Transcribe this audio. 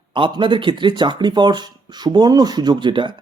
আপনাদের ক্ষেত্রে চাকরি পাওয়ার সুবর্ণ সুযোগ যেটা।